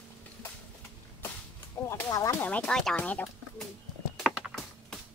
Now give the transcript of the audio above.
Tính ra cũng lâu lắm rồi mới có cái trò này chú.